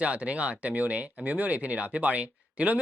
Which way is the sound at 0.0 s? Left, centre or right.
Right.